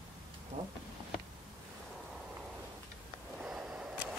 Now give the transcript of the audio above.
Huh?